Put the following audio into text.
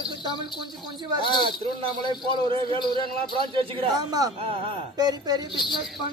தமிழ் கொஞ்சம் கொஞ்சம் வருது. திருவண்ணாமலை, போலூர், வேலூர் எங்கெல்லாம் பிரான்ச் வச்சுக்கிறேன். ஆமா, பெரிய பெரிய பிசினஸ்.